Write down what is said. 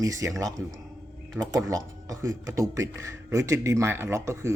มีเสียงล็อกอยู่ เรากดล็อกก็คือประตูปิด หรือจะ remind unlock ก็คือ